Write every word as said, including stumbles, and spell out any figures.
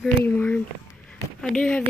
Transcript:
Green worms. I do have